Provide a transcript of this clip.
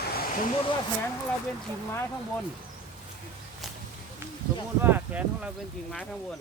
สมมติว่าแขนของเราเป็นกิ่งไม้ข้างบน สมมติว่าแขนของเราเป็นกิ่งไม้ข้างบน